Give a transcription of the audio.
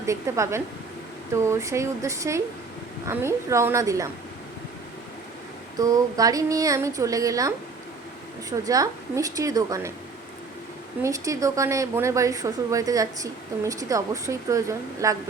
দেখতে পাবেন। তো সেই উদ্দেশ্যেই আমি রওনা দিলাম। তো গাড়ি নিয়ে আমি চলে গেলাম সোজা মিষ্টির দোকানে। মিষ্টির দোকানে বোনের বাড়ির শ্বশুর বাড়িতে যাচ্ছি, তো মিষ্টি তো অবশ্যই প্রয়োজন লাগবে।